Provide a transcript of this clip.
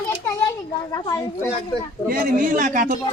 কে মিলা কাতো।